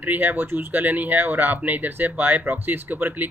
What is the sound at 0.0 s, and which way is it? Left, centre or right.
Speech, right.